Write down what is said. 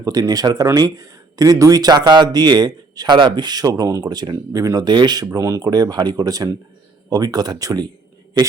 প্রতি নেশার কারণেই তিনি দুই চাকা দিয়ে সারা বিশ্ব ভ্রমণ করেছিলেন। বিভিন্ন দেশ ভ্রমণ করে ভারী করেছেন অভিজ্ঞতার ঝুলি। এই।